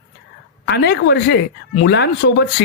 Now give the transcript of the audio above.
अनेक वर्षे मुलांसोबत.